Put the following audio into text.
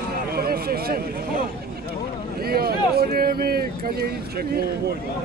Jemi, ka një.